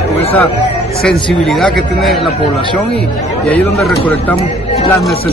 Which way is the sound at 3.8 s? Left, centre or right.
Centre.